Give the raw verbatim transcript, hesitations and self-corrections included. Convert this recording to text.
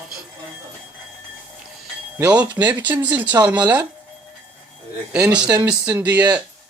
Ne o, ne biçim zil çalma lan? Eniştemişsin diye.